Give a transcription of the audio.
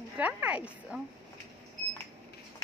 Guys, oh.